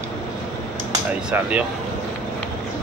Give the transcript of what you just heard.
Ahí salió.